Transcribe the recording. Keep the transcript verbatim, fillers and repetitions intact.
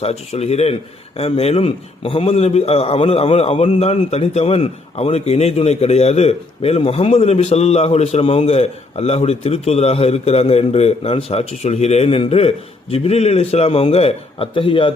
சாட்சி சொல்கிறேன். அஹ் மேலும் முகமது நபி அ- அவன் அவன் அவன்தான் தனித்தவன், அவனுக்கு இணை துணை கிடையாது. மேலும் முகமது நபி ஸல்லல்லாஹு அலைஹி வஸல்லம் அவங்க அல்லாஹுடைய திருத்தூதராக இருக்கிறாங்க என்று நான் சாட்சி சொல்கிறேன் என்று ஜிப்ரீல் அலைஹிஸ்ஸலாம் அவங்க அத்தஹியாத்.